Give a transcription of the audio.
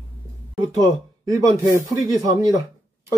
부터 일반 대행 프리기사 합니다.